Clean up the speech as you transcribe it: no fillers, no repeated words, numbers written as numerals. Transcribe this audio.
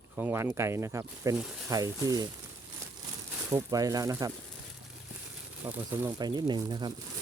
ของหวานไก่นะครับ เป็นไข่ที่ ทุบไว้แล้วนะครับ ก็ผสมลงไปนิดหนึ่งนะครับ